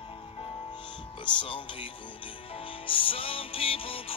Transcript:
But some people do. Some people.